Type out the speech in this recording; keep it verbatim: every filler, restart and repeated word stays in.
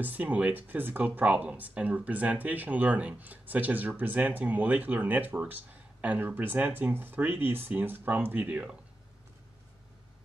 Simulate physical problems, and representation learning, such as representing molecular networks and representing three D scenes from video.